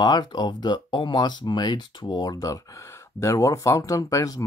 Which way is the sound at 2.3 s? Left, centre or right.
Left.